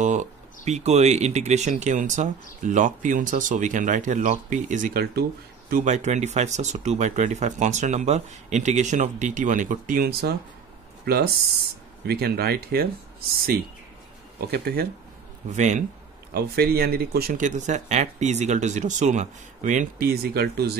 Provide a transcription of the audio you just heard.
P को integration के हुन्छ? Log p हुन्छ। So we can write here log p is equal to 2 by 25 छ। So 2 by 25 constant number, integration of dt भनेको t हुन्छ, plus we can write here c. Okay, up to here. When अब फेरि यहाँनिर question के छ? At t is equal to 0, सुरुमा when t is equal to.